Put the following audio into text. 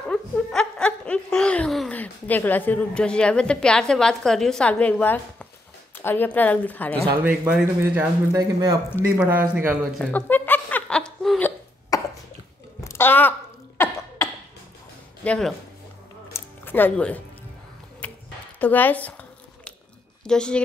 देख लो ऐसे रूप जोशी जी, मैं तो प्यार से बात कर रही हूँ साल में एक बार, और ये अपना रंग दिखा रहे हैं। तो साल में एक बार ही तो मुझे चांस मिलता है कि मैं अपनी भड़ास निकालूं अच्छे से। देख लो not good. तो गाइस जोशी जी।